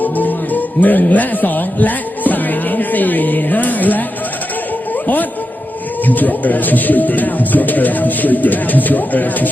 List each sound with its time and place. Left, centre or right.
0.0 s music: left
6.1 s a man's voice: left